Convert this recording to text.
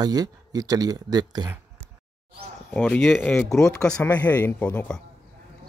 ये चलिए देखते हैं। और ये ग्रोथ का समय है इन पौधों का।